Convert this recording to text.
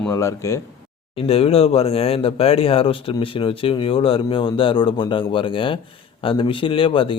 நல்லாயிருக்கு. இந்த வீடியோவை பாருங்கள். இந்த பேடி ஹார்வெஸ்டர் மிஷின் வச்சு இவங்க எவ்வளோ அருமையாக வந்து அறுவடை பண்ணுறாங்க பாருங்கள். அந்த மிஷின்லேயே பார்த்தீங்கன்னா.